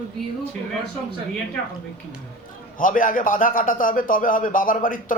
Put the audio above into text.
বিয়ে হোক, ছেলের ঘর সংসার। বিয়েটা হবে কিনা? হবে, আগে বাধা কাটাতে হবে তবে হবে। বাবার বাড়ির।